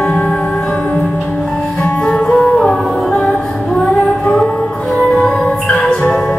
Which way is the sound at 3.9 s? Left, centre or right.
Left.